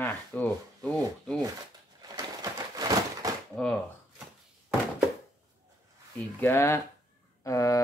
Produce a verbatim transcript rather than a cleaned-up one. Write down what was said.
Nah, tuh, tuh, tuh. Oh. Tiga.